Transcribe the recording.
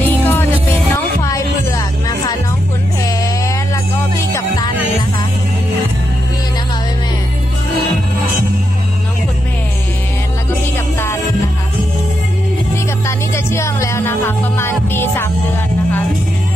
นี่ก็จะเป็นน้องควายเผือกนะคะ น้องขุนแผนแล้วก็พี่กัปตันนะคะ นี่นะคะแม่ น้องขุนแผนแล้วก็พี่กัปตันนะคะ พี่กัปตันนี่จะเชื่องแล้วนะคะ ประมาณปี3 เดือนนะคะ